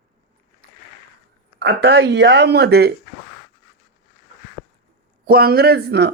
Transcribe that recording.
आता यामध्ये काँग्रेसनं.